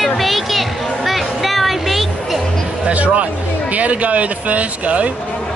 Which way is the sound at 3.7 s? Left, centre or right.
Right.